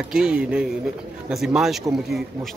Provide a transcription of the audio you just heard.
Aqui, né, nas imagens, como que mostrei.